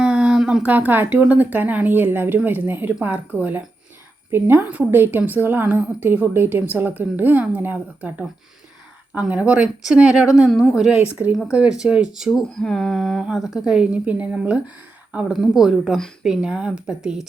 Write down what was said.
നമുക്ക് ആ കാറ്റ് കൊണ്ട് നിൽക്കാനാണ് ഈ എല്ലാവരും വരുന്നത്, ഒരു പാർക്ക് പോലെ. പിന്നെ ഫുഡ് ഐറ്റംസുകളാണ്, ഒത്തിരി ഫുഡ് ഐറ്റംസുകളൊക്കെ ഉണ്ട്. അങ്ങനെ അതൊക്കെ കേട്ടോ. അങ്ങനെ കുറച്ച് നേരം അവിടെ നിന്നു, ഒരു ഐസ്ക്രീമൊക്കെ മേടിച്ച് കഴിച്ചു. അതൊക്കെ കഴിഞ്ഞ് പിന്നെ നമ്മൾ അവിടെ നിന്നും പോരും കേട്ടോ. പിന്നെ പ്രത്യേകിച്ച്.